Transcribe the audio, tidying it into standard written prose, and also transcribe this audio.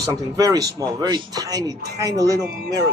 Something very small, very tiny, tiny little miracle.